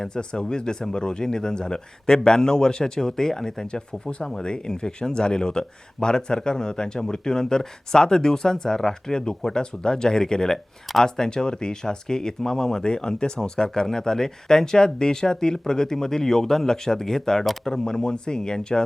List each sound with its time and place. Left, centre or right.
0.1 s speech: left